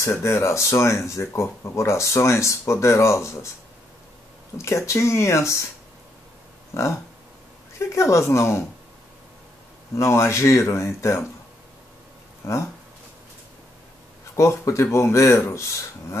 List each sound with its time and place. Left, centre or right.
0.0 s speech: left
4.6 s speech: left
6.7 s a sound: left
7.9 s speech: left
9.9 s speech: left
12.4 s speech: left
14.3 s speech: left